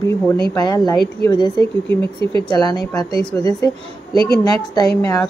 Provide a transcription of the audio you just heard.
भी हो नहीं पाया लाइट की वजह से, क्योंकि मिक्सी फिर चला नहीं पाते इस वजह से। लेकिन नेक्स्ट टाइम मैं आप।